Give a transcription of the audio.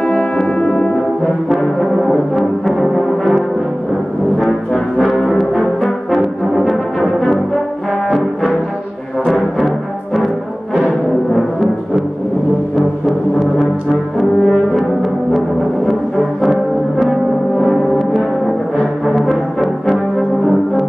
(no speech)